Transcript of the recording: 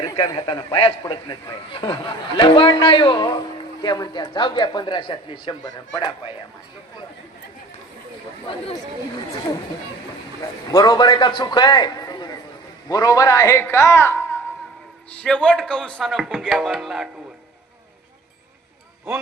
रिकाम्या हातानं पायाच पडत नाहीत पाया. लबाड नाही हो. त्या म्हणत्या जाऊ द्या 1500तले 100, पडा पाया माझ्या. बरोबर आहे का चूक आहे? बरोबर आहे का? शेवट कंसानं भोंग्या बांधला आठवण.